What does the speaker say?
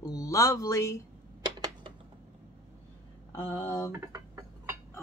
Lovely.